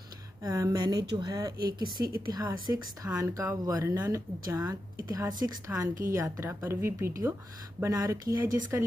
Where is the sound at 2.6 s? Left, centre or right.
Centre.